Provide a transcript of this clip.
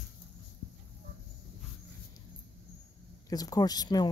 Because of course the smell.